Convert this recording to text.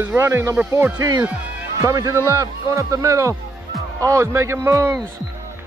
Is running, number 14, coming to the left, going up the middle. Oh, he's making moves.